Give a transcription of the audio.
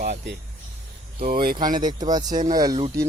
তো এখানে দেখতে পাচ্ছেন লুটিনো।